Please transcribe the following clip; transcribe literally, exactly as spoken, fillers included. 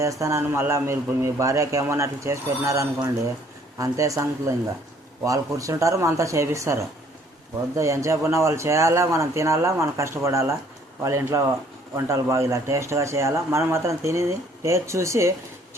చేస్తానని మళ్ళీ మీరు మీ భార్యకి ఏమన్నా అట్లా చేసి పెట్టినారనుకోండి, అంతే సంగతులు. ఇంకా వాళ్ళు కూర్చుంటారు, మనతో చేపిస్తారు. వద్దు, ఎంతసేపు ఉన్నా వాళ్ళు చేయాలా, మనం తినాలా, మనం కష్టపడాలా. వాళ్ళ ఇంట్లో వంటలు బాగా ఇలా టేస్ట్గా చేయాలా, మనం మాత్రం తిని టేస్ట్ చూసి.